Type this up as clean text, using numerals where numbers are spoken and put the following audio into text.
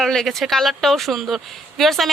লেগেছে, কালারটাও সুন্দর। ভিউয়ার্স, আমি